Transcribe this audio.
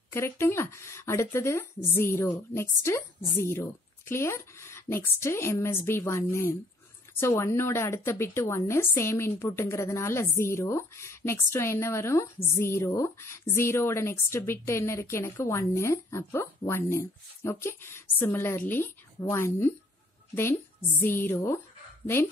கரெக்டுங்களா? அடுத்தது 0, next 0. Clear? Next MSB 1. So ஒன்னோட அடுத்த பிட்டு 1, சேம் இன்புட்டுங்கிறதுனால 0. நெக்ஸ்ட் என்ன வரும்? 0. ஜீரோவோட நெக்ஸ்ட் பிட் என்ன இருக்கு எனக்கு? 1. அப்போ 1. Okay, similarly 1, then 0, then.